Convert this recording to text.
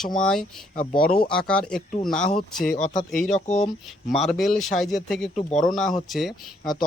সময় বড় আকার একটু না হচ্ছে, অর্থাৎ এই রকম মার্বেল সাইজের থেকে একটু বড় না হচ্ছে,